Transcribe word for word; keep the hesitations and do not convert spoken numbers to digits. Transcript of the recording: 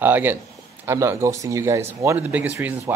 Uh, again, I'm not ghosting you guys. One of the biggest reasons why